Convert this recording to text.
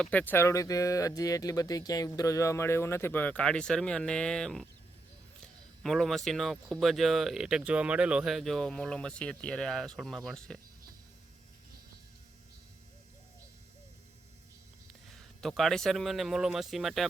સફેદ સારોડી હજી એટલી બધી ક્યાંય ઉપદ્રવ જોવા મળે એવું નથી, પણ કાળી શરમી અને મોલોમસીનો ખૂબ જ એટેક જોવા મળેલો છે. જો મોલોમસી અત્યારે આ છોડમાં પણ છે. તો કાળી શરમી અને મોલોમસી માટે.